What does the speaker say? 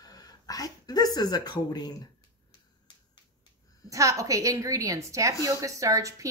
This is a coating. Okay, ingredients. Tapioca starch,